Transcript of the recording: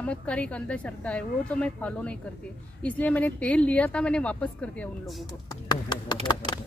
चमत्कारिक अंधश्रद्धा है, वो तो मैं फॉलो नहीं करती, इसलिए मैंने तेल लिया था, मैंने वापस कर दिया उन लोगों को।